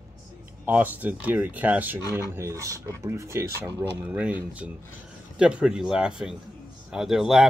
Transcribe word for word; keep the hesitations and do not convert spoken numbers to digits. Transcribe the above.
Austin Theory cashing in his briefcase on Roman Reigns, and they're pretty laughing. Uh, they're laughing.